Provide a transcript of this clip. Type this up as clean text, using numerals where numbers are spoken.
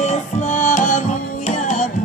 Славу я.